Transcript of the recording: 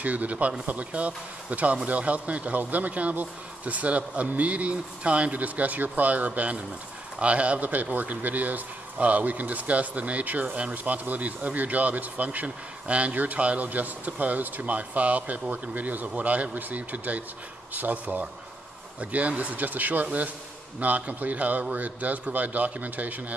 To the Department of Public Health, the Tom Waddell Health Clinic, to hold them accountable, to set up a meeting time to discuss your prior abandonment. I have the paperwork and videos. We can discuss the nature and responsibilities of your job, its function, and your title, just opposed to my file, paperwork, and videos of what I have received to date so far. Again, this is just a short list, not complete. However, it does provide documentation.